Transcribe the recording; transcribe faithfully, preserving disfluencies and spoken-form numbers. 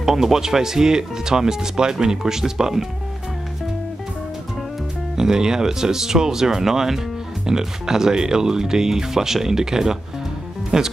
On the watch face here, the time is displayed when you push this button. And there you have it. So it's twelve oh nine and it has a L E D flasher indicator. And it's